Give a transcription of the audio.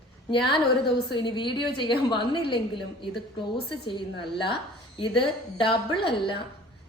ഞാൻ ഒരു ദിവസം ഇനി വീഡിയോ ചെയ്യാൻ വന്നില്ലെങ്കിലും ഇത് ക്ലോസ് ചെയ്യുന്നല്ല, ഇത് ഡബിൾ അല്ല.